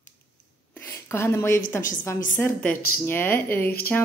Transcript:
Kochane moje, witam się z Wami serdecznie. Chciałam